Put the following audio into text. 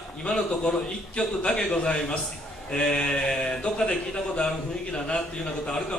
今のところ1曲だけございます。どっかで聞いたことある雰囲気だなっていうようなことあるか。